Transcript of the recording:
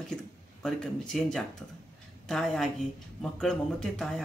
ಆಕಿದು ಪರಿಕಮ್ಮಿ change ಆಗ್ತದೆ. ತಾಯಾಗಿ ಮಕ್ಕಳ ಮಮತೆ ತಾಯಿ.